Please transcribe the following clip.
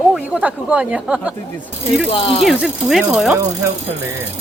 오, 이거 다 그거 아니야? 이게 요즘 구해져요? 헤어 클립.